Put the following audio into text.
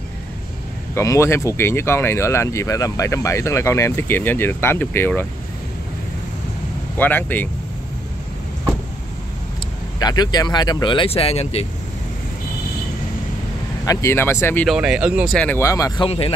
Còn mua thêm phụ kiện với con này nữa là anh chị phải làm 770, tức là con này em tiết kiệm cho anh chị được 80 triệu rồi. Quá đáng tiền. Trả trước cho em 250 lấy xe nha anh chị. Anh chị nào mà xem video này ưng con xe này quá mà không thể nào.